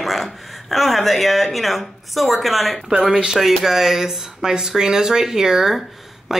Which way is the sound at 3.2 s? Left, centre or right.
Centre.